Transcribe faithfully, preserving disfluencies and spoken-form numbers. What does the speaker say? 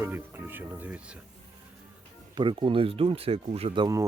Включено, дивіться. Переконуюсь в думці, яку вже давно.